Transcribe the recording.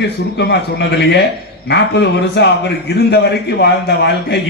சுருக்கமா சொன்னதுலயே 40 வருஷம் அவர் இருந்த வரைக்கும் வாழ்ந்த வாழ்க்கை.